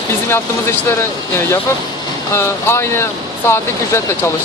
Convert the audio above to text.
Bizim yaptığımız işleri yapıp aynı saatlik ücretle çalıştılar.